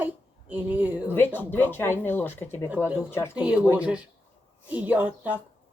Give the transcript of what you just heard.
Или там Две чайные ложки тебе кладу в чашку Ты твою. Ложишь. И я так.